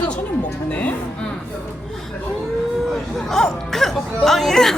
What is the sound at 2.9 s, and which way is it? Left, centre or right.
Speech, centre.